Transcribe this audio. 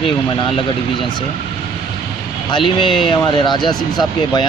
हूँ मैं नाहरलगुन डिवीज़न से। हाल ही में हमारे राजा सिंह साहब के बयान।